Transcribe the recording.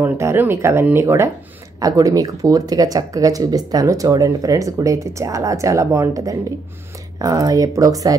ఉంటారు. మీకు అవన్నీ కూడా ఆ గుడి మీకు పూర్తిగా చక్కగా చూపిస్తాను చూడండి ఫ్రెండ్స్. గుడి అయితే చాలా చాలా బాగుంటుందండి. ఎప్పుడో ఒకసారి.